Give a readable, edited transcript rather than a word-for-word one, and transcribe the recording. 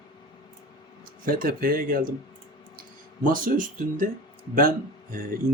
FTP'ye geldim. Masa üstünde ben